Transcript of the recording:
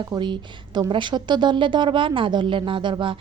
করি। তোমরা সত্য ধরলে ধরবা, না ধরলে না ধরবা।